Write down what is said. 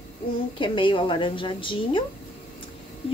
Um que é meio alaranjadinho. E